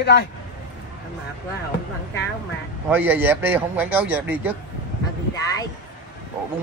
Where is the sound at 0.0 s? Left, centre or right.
Left.